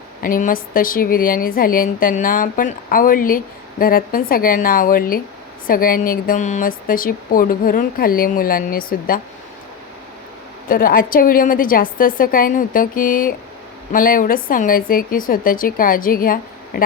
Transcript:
आणि मस्त अशी बिर्याणी झाली आणि त्यांना पण आवडली, घरात पण सगळ्यांना आवडली. सगळ्यांनी एकदम मस्त अशी पोट भरून खाल्ली, मुलांनीसुद्धा. तर आजच्या व्हिडिओमध्ये जास्त असं काय नव्हतं की मला एवढंच सांगायचं आहे की स्वतःची काळजी घ्या.